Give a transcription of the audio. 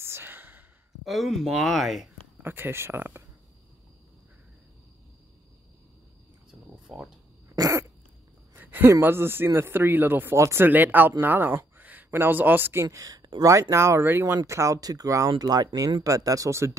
Oh my. Okay, shut up. It's a little fart. You must have seen the three little farts let out now. When I was asking, right now I already want cloud to ground lightning, but that's also